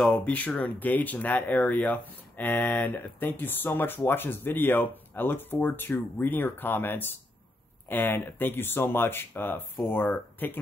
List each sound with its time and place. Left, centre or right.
0.1 s speech: centre